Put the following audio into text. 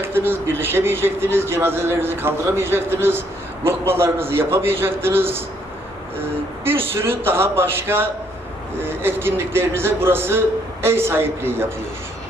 Birleşemeyecektiniz, cenazelerinizi kaldıramayacaktınız, lokmalarınızı yapamayacaktınız. Bir sürü daha başka etkinliklerinize burası ev sahipliği yapıyor.